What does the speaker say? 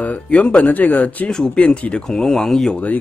原本的这个金属变体的恐龙王有的一。